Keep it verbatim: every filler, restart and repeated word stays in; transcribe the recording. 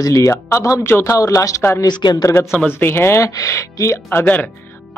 लिया। अब हम चौथा और लास्ट कारण इसके अंतर्गत समझते हैं कि अगर।